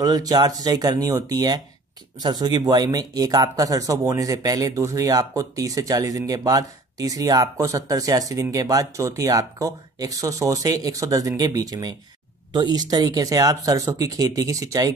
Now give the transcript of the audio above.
Total 4 सिंचाई करनी होती है सरसों की बुआई में। एक आपका सरसों बोने से पहले, दूसरी आपको 30 से 40 दिन के बाद, तीसरी आपको 70 से 80 दिन के बाद, चौथी आपको 100 से 110 दिन के बीच में। तो इस तरीके से आप सरसों की खेती की सिंचाई।